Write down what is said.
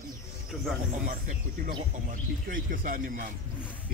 Loxo Omar, teg ko ci loxo Omar ci coy cosaani maam.